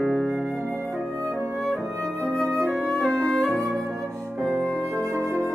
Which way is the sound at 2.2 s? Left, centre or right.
Centre.